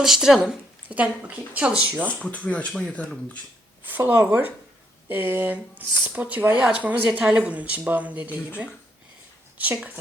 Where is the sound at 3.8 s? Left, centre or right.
Right.